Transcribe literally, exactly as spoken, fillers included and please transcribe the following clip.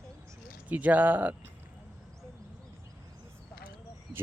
की ज्या.